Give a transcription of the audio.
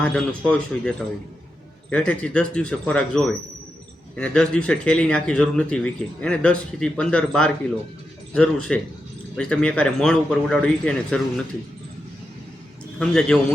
મહાધનનું 100 100 દેતા હોય. હેઠેથી 10 દિવસે ખોરાક જોવે. એને 10 દિવસે ઠેલીની આખી જરૂર નથી વીખી, એને 10થી 15 12 કિલો જરૂર છે. પછી તમે એકારે મણ ઉપર ઉડાડો એ કે એને જરૂર નથી. સમજ્યા જેવો.